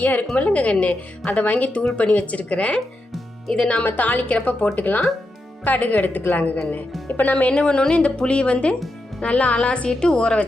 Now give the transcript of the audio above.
இருக்குமில்லங்க கண்ணு, அதை வாங்கி தூள் பண்ணி வச்சுருக்கிறேன். இதை நாம் தாளிக்கிறப்ப போட்டுக்கலாம். கடுகு எடுத்துக்கலாங்க கண்ணு. இப்போ நம்ம என்ன பண்ணணும்னு, இந்த புளியை வந்து நல்லா அலாசிட்டு ஊற.